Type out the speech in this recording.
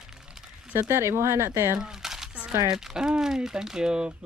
So ter, imuha na ter. Scarf. Ay, thank you.